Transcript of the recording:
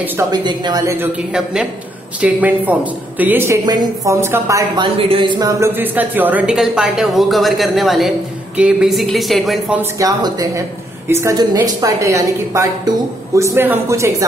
Next topic देखने वाले हैं जो कि है अपने स्टेटमेंट फॉर्म्स। तो ये स्टेटमेंट फॉर्म्स का पार्ट 1 वीडियो, इसमें हम लोग जो इसका थियोरेटिकल पार्ट है वो कवर करने वाले हैं कि basically statement forms क्या होते हैं। इसका जो नेक्स्ट पार्ट है यानी कि पार्ट 2, उसमें हम कुछ